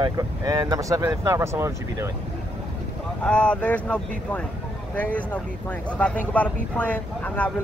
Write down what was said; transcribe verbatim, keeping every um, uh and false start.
All right, cool. And number seven, if not wrestling, what would you be doing? Uh, there's no B plan. There is no B plan. 'Cause if I think about a B plan, I'm not really.